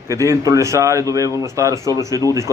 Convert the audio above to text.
Che dentro le sale dovevano stare solo seduti.